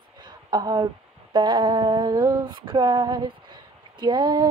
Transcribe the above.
Our battles cries.